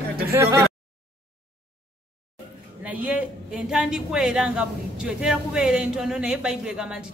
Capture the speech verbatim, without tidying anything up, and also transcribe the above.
Naye entandikwa era nga bulijjo etera kubeera entono, naye Bayibuli egamba nti.